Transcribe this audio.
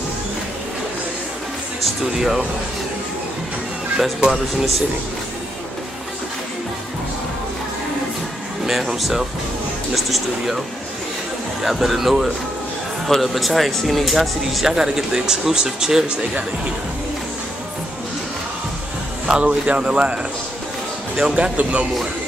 Studio. Best barbers in the city. Man himself, Mr. Studio. Y'all better know it. Hold up, but y'all ain't seen these. Y'all see these? Y'all gotta get the exclusive chairs they got in here. All the way down the line. They don't got them no more.